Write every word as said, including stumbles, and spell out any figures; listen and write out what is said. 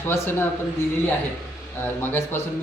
आश्वासनं आपण दिलेली आहेत. अ, मगासपासून.